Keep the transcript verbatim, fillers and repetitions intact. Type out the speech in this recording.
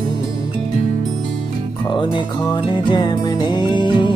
ক্ষণে ক্ষণে যেমনে।